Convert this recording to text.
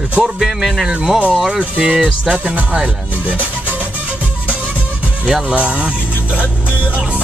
بالقرب من المول في ستاتن ايلاند. يلا.